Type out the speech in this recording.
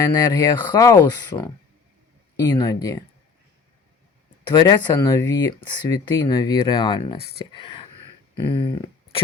Енергія хаосу іноді творяться нові світи й нові реальності.